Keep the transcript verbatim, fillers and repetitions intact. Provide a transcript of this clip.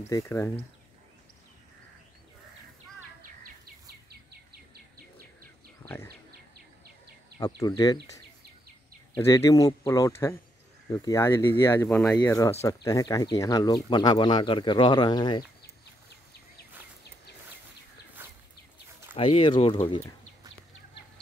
देख रहे हैं। Up to date ready move plot है, जो कि आज लीजिए आज बनाइए रह सकते हैं, काहे कि यहाँ लोग बना बना करके रह रहे हैं। आइए रोड हो गया।